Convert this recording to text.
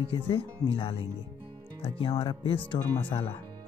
तरीके से मिला लेंगे ताकि हमारा पेस्ट और मसाला।